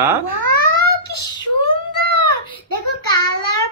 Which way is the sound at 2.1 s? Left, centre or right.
Left.